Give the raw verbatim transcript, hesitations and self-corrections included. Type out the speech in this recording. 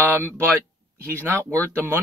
Um, but he's not worth the money.